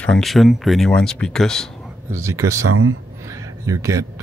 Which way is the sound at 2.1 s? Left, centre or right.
Right.